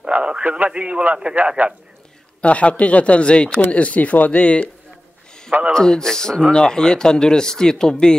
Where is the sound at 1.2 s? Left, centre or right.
Right.